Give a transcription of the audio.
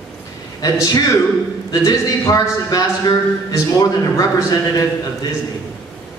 And two, the Disney Parks Ambassador is more than a representative of Disney.